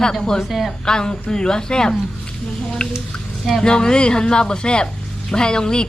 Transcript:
จังบ่แซ่บ การันตีว่าแซ่บ แซ่บ น้องลี่ทันว่าบ่แซ่บบ่ให้น้องลี่